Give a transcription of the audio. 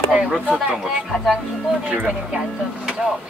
네, 운전할 때 가장 기본이 되는 게 안전이죠.